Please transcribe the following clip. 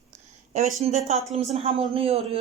Evet, şimdi tatlımızın hamurunu yoğuruyoruz.